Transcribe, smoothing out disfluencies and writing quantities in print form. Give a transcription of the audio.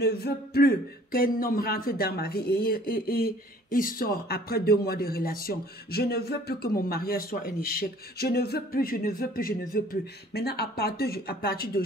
Ne veux plus qu'un homme rentre dans ma vie et il sort après 2 mois de relation. Je ne veux plus que mon mariage soit un échec. Je ne veux plus, je ne veux plus, je ne veux plus. Maintenant, à partir.